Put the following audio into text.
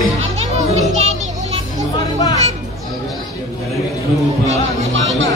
Anda mau menjadi ulat kesurupan.